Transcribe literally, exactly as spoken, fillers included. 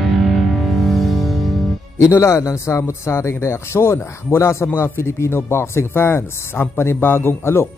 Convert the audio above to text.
Inulan ng samot-saring reaksyon mula sa mga Filipino boxing fans ang panibagong alok.